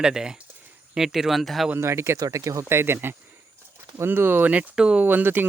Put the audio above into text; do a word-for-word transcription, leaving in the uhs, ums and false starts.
ಮಾಡದೆ ನೆಟ್ಟಿರುವಂತಹ ಒಂದು ಅಡಿಕೆ ತೋಟಕ್ಕೆ ಹೋಗ್ತಾ ಇದ್ದೇನೆ. ಒಂದು ನೆಟ್ಟು ಒಂದು ತಿಂಗಳು.